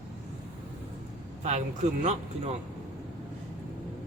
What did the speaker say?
ฟ้าครึมๆเนาะพี่น้อง